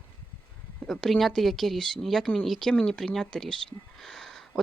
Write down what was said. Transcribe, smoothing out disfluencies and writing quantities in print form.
Прийняти яке рішення, яке мені прийняти рішення.